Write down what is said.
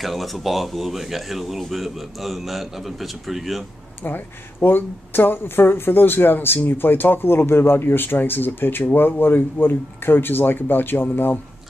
Kind of left the ball up a little bit and got hit a little bit, but other than that, I've been pitching pretty good. All right. Well, for those who haven't seen you play, talk a little bit about your strengths as a pitcher. What do coaches like about you on the mound?